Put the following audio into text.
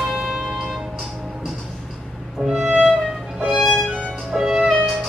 (no speech)